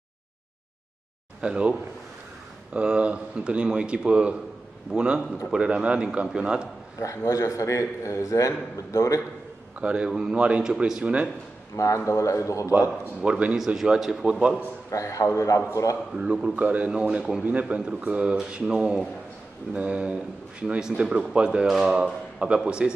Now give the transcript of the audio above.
Hello. Întâlnim o echipă bună, după părerea mea, din campionat. راح نواجه فريق زين بالدوري. Care nu are nicio presiune. ما عنده ولا أي ضغوطات. Vor veni să joace fotbal. راح يحاولوا يلعبوا كرة. Lucru care nouă ne convine pentru că și noi suntem preocupați de a avea posesie.